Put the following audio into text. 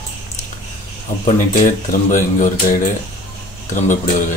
அப் பண்ணிவிட்டு திரும்ப இங்கே ஒரு கைடு, திரும்ப இப்படி ஒரு கைடு.